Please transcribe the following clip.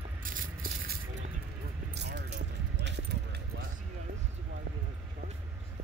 Well, when they were working hard over in the west, over at West. See, now this is why we like Chargers.